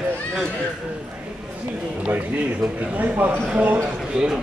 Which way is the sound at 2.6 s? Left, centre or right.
Centre.